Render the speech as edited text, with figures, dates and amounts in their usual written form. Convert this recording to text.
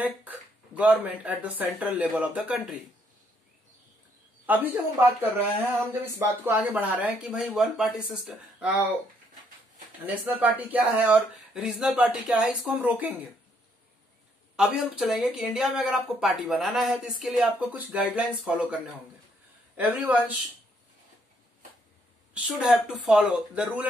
Government at the central level of the country. अभी जब हम बात कर रहे हैं, हम जब इस बात को आगे बढ़ा रहे हैं कि भाई one party system, national party क्या है और रीजनल पार्टी क्या है, इसको हम रोकेंगे। अभी हम चलेंगे कि इंडिया में अगर आपको पार्टी बनाना है तो इसके लिए आपको कुछ गाइडलाइंस फॉलो करने होंगे। Everyone should have to follow the rule.